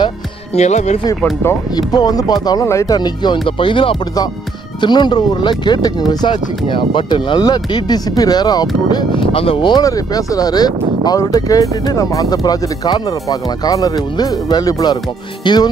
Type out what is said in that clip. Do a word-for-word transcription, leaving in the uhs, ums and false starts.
இங்கே எல்லாம் வெரிஃபை பண்ணிட்டோம். இப்போ வந்து பார்த்தாலும் லைட்டாக நிற்கும். இந்த பகுதியில் அப்படி தான். திருநின்றவூரில் கேட்டுக்குங்க, விசாரிச்சுக்குங்க. பட் நல்ல டிடிசிபி ரேரா அப்ரூவ்டு. அந்த ஓனர் பேசுகிறாரு, அவர்கிட்ட கேட்டுட்டு நம்ம அந்த ப்ராஜெக்ட் கார்னரை பார்க்கலாம். கார்னர் வந்து வேல்யூபிளாக இருக்கும். இது வந்து.